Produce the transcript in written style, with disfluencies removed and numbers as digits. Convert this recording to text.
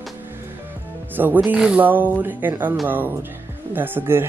So what do you load and unload? That's a good